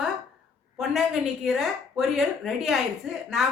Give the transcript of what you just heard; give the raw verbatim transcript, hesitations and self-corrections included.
பொன்னாங்கண்ணி கீரை பொரியல் ரெடி ஆயிடுச்சு. நான்.